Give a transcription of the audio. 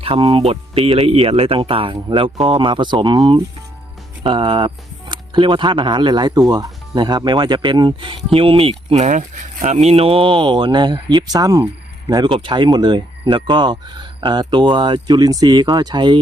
ทำบดตีละเอียดอะไรต่างๆ แล้วก็มาผสม เขาเรียกว่าธาตุอาหารหลาย ๆ ตัวนะครับ ไม่ว่าจะเป็นฮิวมิกนะอะมิโนนะยิปซัมนะพี่กบใช้หมดเลย แล้วก็ ตัวจุลินทรีย์ก็ใช้